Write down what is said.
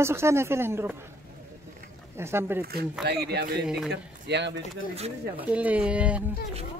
Masuk sana, Evelyn, dulu. Ya, sampai di pintu. Lagi diambil tikar. Yang ambil tikar di sini siapa? Evelyn.